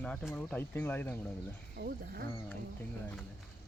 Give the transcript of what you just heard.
ನಾಟಿ ಮಾಡ್ಬಿಟ್ಟು 5 ತಿಂಗಳಾಗಿದೆ ಮೇಡಮ್ ಇದು. ಹೌದಾ? ಹಾಂ, 5 ತಿಂಗಳಾಗಿದೆ.